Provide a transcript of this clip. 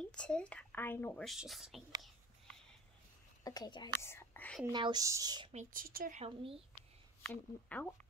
I know what she's saying. Okay, guys. Now my teacher helped me, and now.